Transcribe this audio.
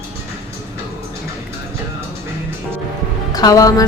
খাওয়া আমার।